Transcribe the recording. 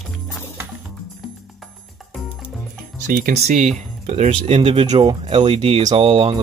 So you can see, but there's individual LEDs all along the